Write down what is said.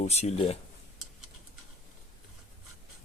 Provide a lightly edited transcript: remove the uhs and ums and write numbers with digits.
Усилия.